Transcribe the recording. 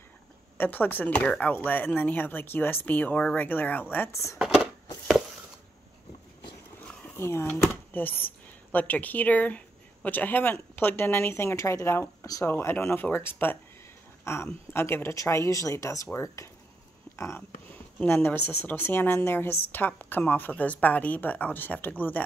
It plugs into your outlet, and then you have like USB or regular outlets. And this electric heater, which I haven't plugged in anything or tried it out, so I don't know if it works, but I'll give it a try. Usually it does work. And then there was this little Santa in there. His top come off of his body, but I'll just have to glue that.